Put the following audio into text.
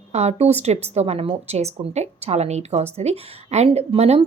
2 స్ట్రిప్స్తో మనము చేసుకుంటే చాలా నీట్గా వస్తుంది. అండ్ మనం